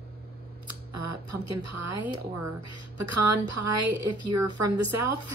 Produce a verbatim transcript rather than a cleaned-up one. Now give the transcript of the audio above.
Uh, pumpkin pie or pecan pie if you're from the South.